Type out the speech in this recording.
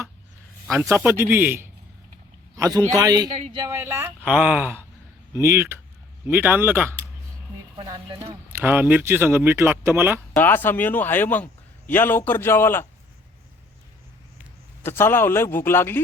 आणि चपाती बी आहे. अजून काय आहे? मंडळी जेवायला. हा, मीठ मीठ आणलं का? मीठ पण आणलं ना. हा, मिरची संग मीठ लागतं मला. असा मेनू आहे. मग या लवकर जेवायला. तर चला, लय भूक लागली.